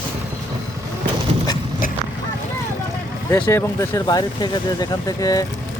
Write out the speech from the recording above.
দেশে এবং দেশের বাইরে থেকে যে যেখান থেকে।